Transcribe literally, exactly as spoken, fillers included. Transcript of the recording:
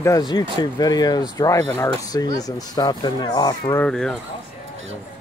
Does YouTube videos driving R Cs and stuff in the off-road, yeah. Yeah.